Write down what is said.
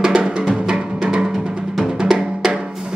(no speech)